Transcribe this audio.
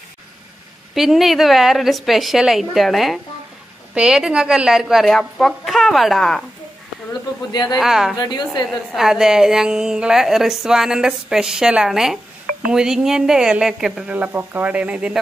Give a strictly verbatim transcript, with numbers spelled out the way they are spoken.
പിന്നെ ഇത് വേറൊരു സ്പെഷ്യൽ ഐറ്റാണ്. പേര് നിങ്ങൾക്ക് എല്ലാവർക്കും അറിയാം, പൊക്കവട. നമ്മളിപ്പോ പുതിയതായി ഇൻട്രൊഡ്യൂസ് ചെയ്തൊരു അതെ, ഞങ്ങളെ റിസ്വാനന്റെ സ്പെഷ്യലാണ്. മുരിങ്ങന്റെ ഇലയൊക്കെ ഇട്ടിട്ടുള്ള പൊക്കവടയാണ്. ഇതിന്റെ.